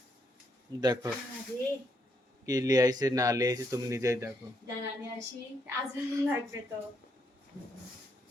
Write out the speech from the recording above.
দেখো। আরে। কি লিয়ে আইছে না লিয়ে আইছে তুমি নিজেই দেখো। দাঁড়ানি আসি, আজ লাগবে তো।